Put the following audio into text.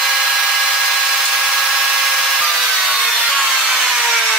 (no speech)